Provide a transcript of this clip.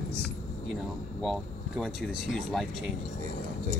You know, while going through this huge life-changing. Yeah, I'll tell you.